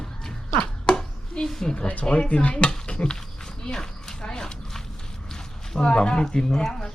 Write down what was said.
นี่ก็ซอยกิน เนี่ย ซอยอ่ะ ต้องลำนี่กินเนาะ